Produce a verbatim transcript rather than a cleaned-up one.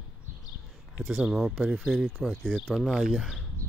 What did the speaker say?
Este es el nuevo periférico aquí de Tonaya.